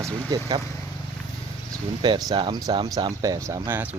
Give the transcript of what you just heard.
07 ครับ 08333835